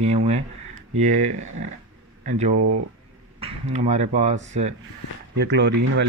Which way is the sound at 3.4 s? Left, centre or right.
Centre.